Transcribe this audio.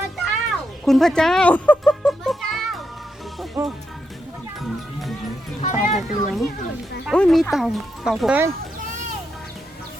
คุณพระเจ้า โอ้ เต่าหกเหลือง อุ้ยมีเต่าเต่าหกเลย